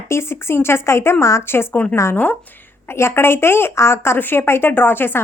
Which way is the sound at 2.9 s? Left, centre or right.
Left.